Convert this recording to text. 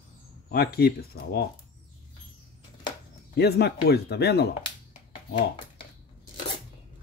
Ó aqui, pessoal, ó. Mesma coisa, tá vendo lá? Ó.